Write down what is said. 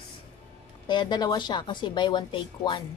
Kaya dalawa siya kasi buy one take one.